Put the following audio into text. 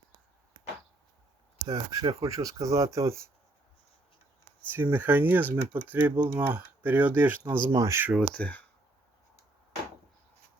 Так, ще хочу сказати, от ці механізми потрібно періодично змащувати.